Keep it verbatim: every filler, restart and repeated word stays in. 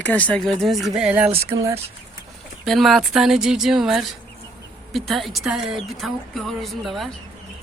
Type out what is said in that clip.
Arkadaşlar, gördüğünüz gibi ele alışkınlar. Benim altı tane civcivim var. Bir, ta, iki tane, bir tavuk, bir horozum da var.